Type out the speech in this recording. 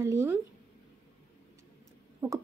ఒక.